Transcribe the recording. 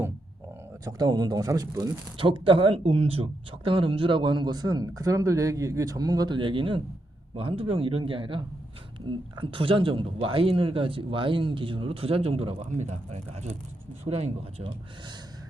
적당한 운동 30분, 적당한 음주. 적당한 음주라고 하는 것은 그 사람들 얘기, 그 전문가들 얘기는 뭐 한두 병 이런 게 아니라 한 두 잔 정도, 와인 기준으로 두 잔 정도라고 합니다. 그러니까 아주 소량인 것 같죠.